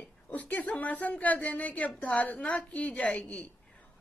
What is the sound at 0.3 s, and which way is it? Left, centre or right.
A woman's voice, left.